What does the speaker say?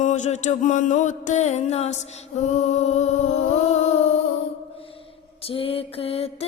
Можуть обманути нас. О-о-о. Тільки ти.